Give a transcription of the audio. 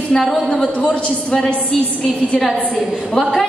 Народного творчества Российской Федерации.